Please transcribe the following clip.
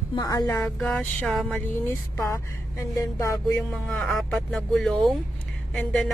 Maalaga siya, malinis pa, and then bago yung mga apat na gulong. And then